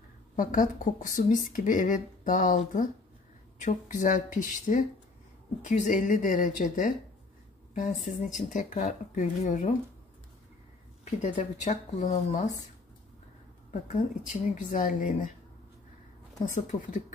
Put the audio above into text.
Fakat kokusu mis gibi eve dağıldı. Çok güzel pişti. 250 derecede. Ben sizin için tekrar bölüyorum. Pidede bıçak kullanılmaz. Bakın içinin güzelliğini. Nasıl pufuduk.